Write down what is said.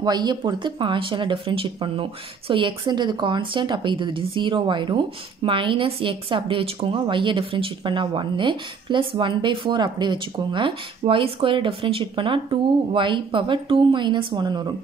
ஒய்யை பொறுத்து பார்ஷியலாக டிஃப்ரென்ஷியேட் பண்ணணும். ஸோ எக்ஸ்ன்றது கான்ஸ்டன்ட், அப்போ இது 0 ஆகிடும். மைனஸ் எக்ஸ் அப்படியே வச்சுக்கோங்க. ஒய்யை டிஃப்ரென்ஷியேட் பண்ணால் 1 ப்ளஸ் 1/4 அப்படியே வச்சுக்கோங்க. ஒய் ஸ்கொயரை டிஃப்ரென்ஷியேட் பண்ணால் 2y power 2 minus 1 வரும்.